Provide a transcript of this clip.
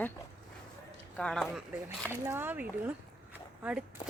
കാണാം. ദൈവമേ, എല്ലാ വീടുകളും അടുത്ത.